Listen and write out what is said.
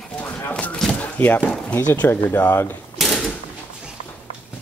Yep, he's a trigger dog.